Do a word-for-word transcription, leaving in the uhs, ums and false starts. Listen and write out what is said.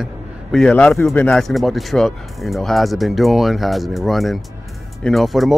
But yeah, a lot of people have been asking about the truck. You know, how's it been doing? How's it been running? You know, for the most